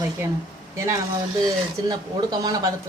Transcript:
வைக்கணும். ஏன்னா நம்ம வந்து சின்ன ஒடுக்கமான பாத்திரத்தில்.